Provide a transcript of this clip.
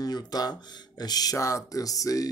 tá? É chato, eu sei.